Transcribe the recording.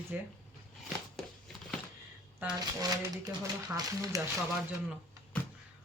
যে তারপর এদিকে হলো হাত মোজা সবার জন্য।